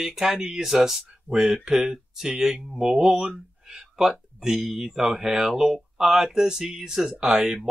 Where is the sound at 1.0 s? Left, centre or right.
Centre.